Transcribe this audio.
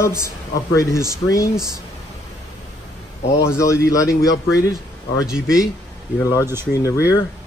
Upgraded his screens. All his LED lighting we upgraded, RGB, even larger screen in the rear.